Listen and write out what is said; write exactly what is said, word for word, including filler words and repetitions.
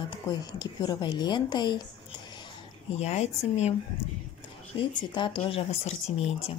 Такой гипюровой лентой, яйцами. И цвета тоже в ассортименте.